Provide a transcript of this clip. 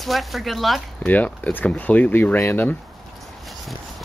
Sweat for good luck. Yeah, it's completely random.